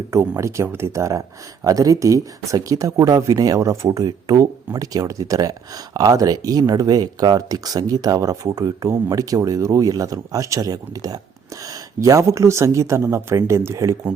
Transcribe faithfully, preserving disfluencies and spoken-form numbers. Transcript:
ಇಟ್ಟು ಮಡಿಕೆ ಹೊಡೆದಿದ್ದಾರೆ. ಅದೇ ರೀತಿ ಸಂಗೀತ ಕೂಡ ವಿನಯ್ ಅವರ ಫೋಟೋ ಇಟ್ಟು ಮಡಿಕೆ ಹೊಡೆದಿದ್ದಾರೆ. ಆದರೆ ಈ ನಡುವೆ ಕಾರ್ತಿಕ್ ಸಂಗೀತ ಅವರ ಫೋಟೋ ಇಟ್ಟು ಮಡಿಕೆ ಹೊಡೆಯುವುದು ಎಲ್ಲರೂ ಆಶ್ಚರ್ಯಗೊಂಡಿದೆ. ಯಾವಾಗಲೂ ಸಂಗೀತ ನನ್ನ ಫ್ರೆಂಡ್ ಎಂದು ಹೇಳಿಕೊಂಡು.